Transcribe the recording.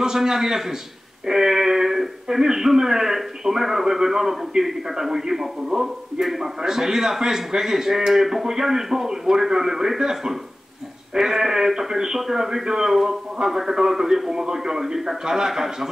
Δώσε μια διεύθυνση. Εμείς ζούμε στο Μέγαρο Γρεβενών, όπου και είναι και η καταγωγή μου από εδώ, γέννημα Φρέμα. Σελίδα Facebook έχεις; Μπουκογιάννης Μπόους μπορείτε να με βρείτε. Εύκολο. Τα περισσότερα βίντεο, αν θα καταλάβω τα δύο κομμωδώ κιόλας, γενικά. Καλά κάνεις.